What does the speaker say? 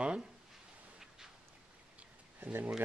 On. And then we're going